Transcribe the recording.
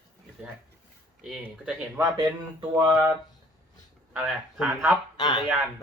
นี่ก็จะเห็นว่าเป็นตัว อะไรฐานทัพจักรยาน